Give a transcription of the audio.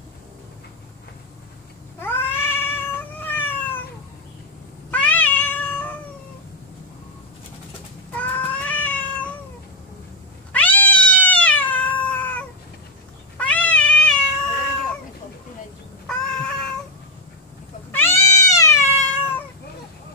(no speech)